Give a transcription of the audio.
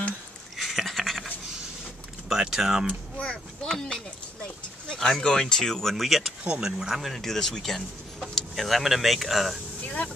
But we're 1 minute late. I'm going to, when we get to Pullman, what I'm going to do this weekend is I'm going to make a... Do you have a